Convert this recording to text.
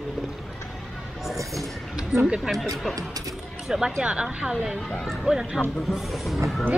ខ្ញុំគិតថែមទឹកសុទ្ធ របស់ចេះអត់អស់ហើយលេអូយដល់ថែម។